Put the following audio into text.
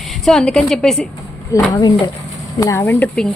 So అందుకని చెప్పేసి lavender pink.